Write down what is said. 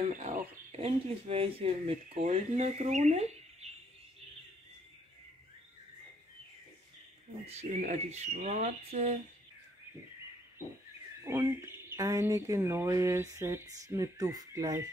Auch endlich welche mit goldener Krone. Ganz schön auch die schwarze. Und einige neue Sets mit Duftgleich.